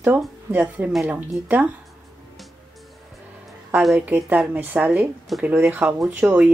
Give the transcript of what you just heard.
De hacerme la uñita, a ver qué tal me sale, porque lo he dejado mucho. Hoy